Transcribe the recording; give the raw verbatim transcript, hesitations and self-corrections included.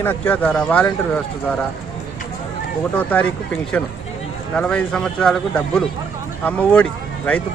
నచ్చ ద్వారా, వాలంటీర్ వ్యవస్థ ద్వారా ఒకటో తారీఖు పెన్షన్, నలభై ఐదు సంవత్సరాలకు డబ్బులు, అమ్మ ఒడి, రైతు.